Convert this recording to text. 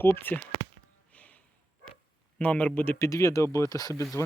купці. Номер буде під відео, будете собі дзвонити.